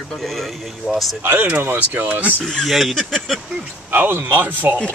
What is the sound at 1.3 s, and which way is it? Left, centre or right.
Speech, right.